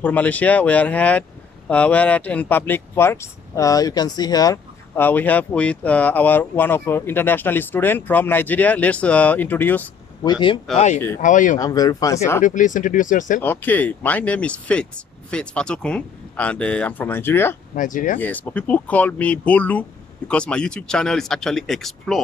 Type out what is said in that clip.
Malaysia. We are at in public parks. You can see here we have with our one of our international student from Nigeria. Let's introduce with him. Hi, how are you? I'm very fine, sir. Could you please introduce yourself? Okay, my name is Faith Fatokun, and I'm from Nigeria. Nigeria. Yes, but people call me Bolu because my YouTube channel is actually Explore.